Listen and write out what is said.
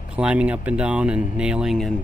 Climbing up and down and nailing and